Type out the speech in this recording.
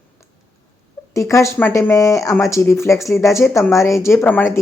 તીખાશ માટે મેં આમાં ચીલી ફ્લેક્સ લીધા છે. તમારે જે પ્રમાણે.